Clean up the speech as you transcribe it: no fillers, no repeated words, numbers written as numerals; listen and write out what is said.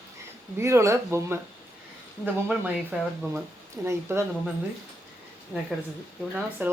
பீரோவில் பொம்மை. இந்த பொம்மை my favourite பொம்மை. ஏன்னா இப்போ தான் அந்த பொம்மை வந்து எனக்கு கிடச்சிது. எப்படின்னா செலவு.